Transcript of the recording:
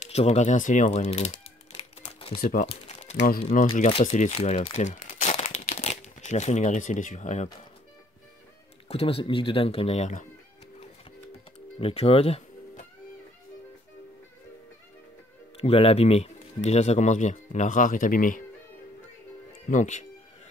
Je devrais en garder un scellé en vrai, mais bon. Je sais pas. Non, je le garde pas scellé celui-là, allez hop, flemme. J'ai la flemme de garder scellé celui-là, allez hop. Écoutez-moi cette musique de dingue quand même derrière là. Le code. Ouh là là, abîmé. Déjà ça commence bien. La rare est abîmée. Donc.